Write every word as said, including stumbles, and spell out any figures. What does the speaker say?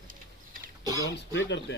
तो जब हम स्प्रे करते हैं।